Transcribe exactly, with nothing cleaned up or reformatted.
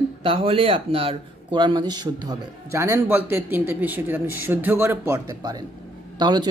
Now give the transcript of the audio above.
তাহলে আপনার কোরআন মাজিদ শুদ্ধ হবে। জানেন বলতে তিনটে বিষয় যদি আপনি শুদ্ধ করে পড়তে পারেন তাহলে।